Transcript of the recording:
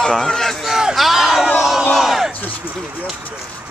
Huh?